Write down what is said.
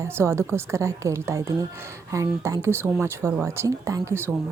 So ಅದಕ್ಕೋಸ್ಕರ ಕೇಳ್ತಾ ಇದ್ದೀನಿ. And thank you so much for watching. Thank you so much.